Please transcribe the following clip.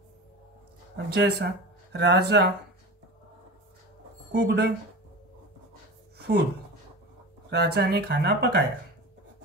अब जैसा राजा cooked food, राजा ने खाना पकाया।